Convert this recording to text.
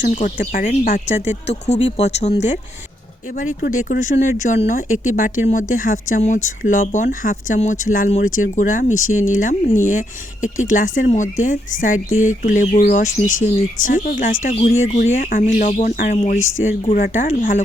করতে পারেন, বাচ্চাদের তো খুবই পছন্দের। এবার একটু ডেকোরেশনের জন্য একটি বাটির মধ্যে হাফ চামচ লবণ, হাফ চামচ লাল মরিচের গুঁড়া মিশিয়ে নিলাম। নিয়ে একটি গ্লাসের মধ্যে সাইড দিয়ে একটু লেবুর রস মিশিয়ে নিচ্ছি। তারপর গ্লাসটা ঘুরিয়ে ঘুরিয়ে আমি লবণ আর মরিচের গুঁড়াটা ভালো